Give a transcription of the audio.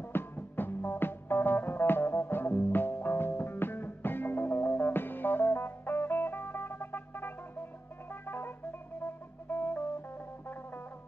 (no speech)